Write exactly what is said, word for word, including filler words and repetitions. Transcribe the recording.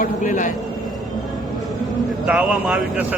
ठोकलेला आहे. दावा महाविकास.